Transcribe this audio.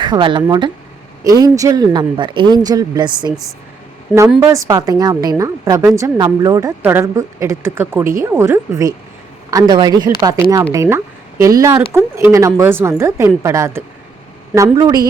வளமுடன். Angel number, angel blessings numbers பார்த்தீங்க அப்படின்னா பிரபஞ்சம் நம்மளோட தொடர்பு எடுத்துக்கக்கூடிய ஒரு வே. அந்த வழிகள் பார்த்தீங்க அப்படின்னா எல்லாருக்கும் இந்த நம்பர்ஸ் வந்து தென்படாது. நம்மளுடைய.